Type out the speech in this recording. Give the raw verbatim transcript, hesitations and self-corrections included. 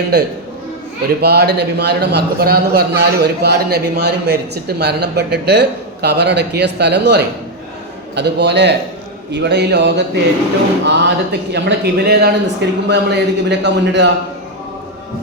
ഉണ്ട്. ഒരുപാട് നബിമാരുടെ മക്ബറ എന്ന് പറഞ്ഞാൽ ഒരുപാട് നബിമാർ മരിച്ചിട്ട് മരണപ്പെട്ടിട്ട് കബറടക്കിയ സ്ഥലം എന്ന് പറയും. അതുപോലെ ഇവിടെ ഈ ലോകത്തെ ഏറ്റവും ആദ്യത്തെ നമ്മുടെ കിബില ഏതാണ്? നിസ്കരിക്കുമ്പോൾ നമ്മൾ ഏത് കിബിലൊക്കെ മുന്നിടുക?